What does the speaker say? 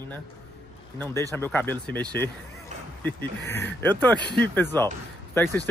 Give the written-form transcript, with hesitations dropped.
Que não deixa meu cabelo se mexer. Eu tô aqui, pessoal. Espero que vocês